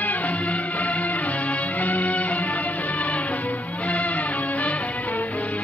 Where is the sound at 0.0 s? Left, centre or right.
Left.